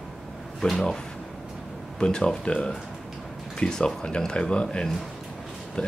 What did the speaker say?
Burnt off the piece of conjunctiva and the